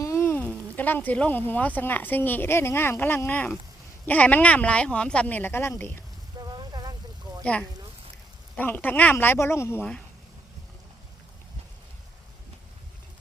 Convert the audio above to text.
กำลังสิลงหัวสงะสงิเด้นี่งามกำลังงาม อย่าให้มันงามหลายหอมซ้ำนี่แหละกำลังดี แต่ว่ามันกำลังเป็นกอ จ้ะ เนาะ ต้องถ้างามหลายบ่ลงหัว